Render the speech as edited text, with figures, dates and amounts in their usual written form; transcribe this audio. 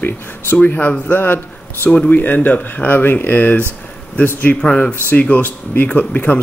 B. So we have that. So what we end up having is this g prime of c becomes